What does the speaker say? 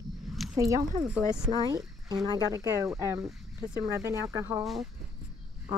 So y'all have a blessed night, and I gotta go put some rubbing alcohol.